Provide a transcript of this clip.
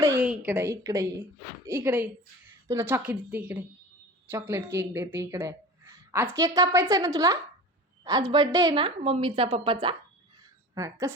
ये इकडे, इकडे ये, इकडे ये. तुला चॉकी देते इकडे, चॉकलेट केक देते इकडे. आज केक कापायचा आहे ना तुला? आज बर्थडे आहे ना मम्मीचा, पप्पाचा? हां, कसं?